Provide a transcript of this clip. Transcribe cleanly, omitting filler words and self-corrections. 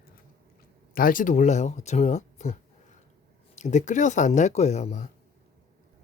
날지도 몰라요, 어쩌면. 근데 끓여서 안 날 거예요, 아마.